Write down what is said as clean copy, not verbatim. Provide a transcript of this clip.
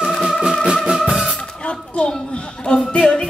阿公，毋对，你。